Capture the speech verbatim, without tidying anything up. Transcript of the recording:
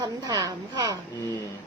คำถามค่ะ อืม